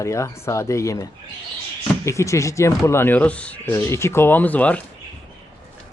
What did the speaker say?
Sade yemi. İki çeşit yem kullanıyoruz. İki kovamız var.